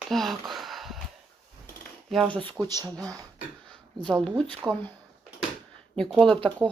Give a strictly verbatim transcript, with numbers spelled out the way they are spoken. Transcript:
Так, я вже скучила за Луцьком. Ніколи б такого.